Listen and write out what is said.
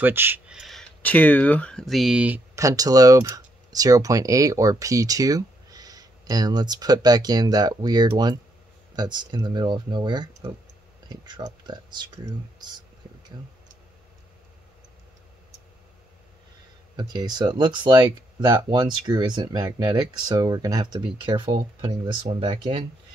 Switch to the Pentalobe 0.8 or P2, and let's put back in that weird one that's in the middle of nowhere. Oh, I dropped that screw. There we go. Okay, so it looks like that one screw isn't magnetic, so we're gonna have to be careful putting this one back in.